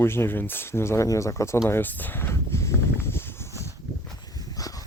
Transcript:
Później, więc nie zakocona jest.